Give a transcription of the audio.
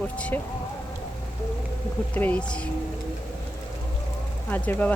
করছে, ঘুরতে বেরিয়েছি। আজের বাবা।